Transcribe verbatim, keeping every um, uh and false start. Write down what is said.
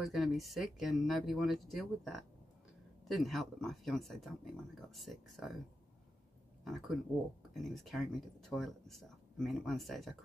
Was going to be sick and nobody wanted to deal with that. Didn't help that my fiance dumped me when I got sick, so, and I couldn't walk, and he was carrying me to the toilet and stuff. I mean, at one stage I